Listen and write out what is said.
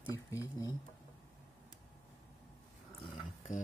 TV ini ya, ke.